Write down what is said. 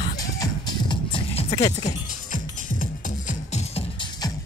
It's okay, it's okay, it's okay.